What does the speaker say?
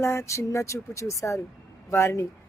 చిన్న చూపు చూశారు. వారిని.